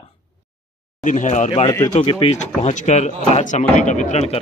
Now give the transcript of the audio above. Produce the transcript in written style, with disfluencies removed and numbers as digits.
दिन है और बाढ़ पीड़ितों के बीच पहुंचकर राहत सामग्री का वितरण कर।